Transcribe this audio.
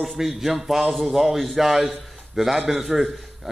Me, Jim Fossils, all these guys that I've been through.